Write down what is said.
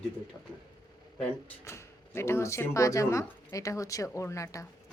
দিবে এটা আপনার প্যান্ট। এটা হচ্ছে পাজামা, এটা হচ্ছে ওড়নাটা।